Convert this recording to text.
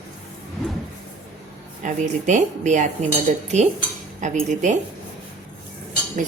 આવી રીતે બે હાથની મદદથી આવી રીતે.